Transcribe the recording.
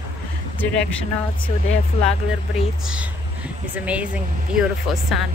Directional to the Flagler Bridge. It's amazing, beautiful sun.